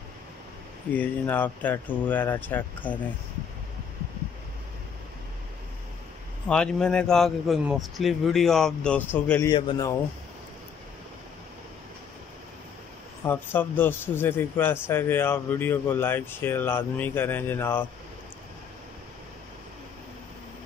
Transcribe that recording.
ये जनाब टैटू वगैरह चेक करें। आज मैंने कहा कि कोई मुख्तलिफ वीडियो आप दोस्तों के लिए बनाऊं। आप सब दोस्तों से रिक्वेस्ट है कि आप वीडियो को लाइक शेयर लाजमी करें जनाब।